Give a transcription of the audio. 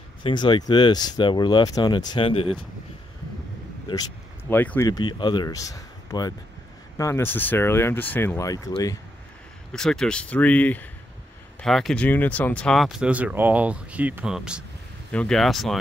Things like this that were left unattended, there's likely to be others, but not necessarily. I'm just saying likely. Looks like there's 3 package units on top. Those are all heat pumps. No gas line.